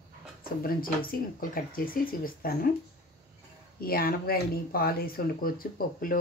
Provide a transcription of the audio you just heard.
శుభ్రం చేసి ముక్కలు కట్ చేసి చూపిస్తాను. ఈ ఆనపకాయని పాలు వేసి వండుకోవచ్చు, పప్పులో.